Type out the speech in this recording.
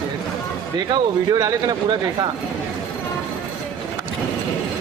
देखा वो वीडियो डाले थे ना, पूरा देखा।